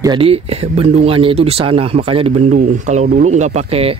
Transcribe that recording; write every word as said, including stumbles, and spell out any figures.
Jadi bendungannya itu di sana, makanya dibendung. Kalau dulu nggak pakai.